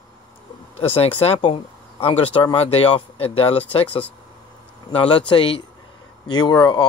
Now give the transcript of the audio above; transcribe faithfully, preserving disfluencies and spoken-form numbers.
As an example, I'm gonna start my day off at Dallas, Texas. Now let's say you were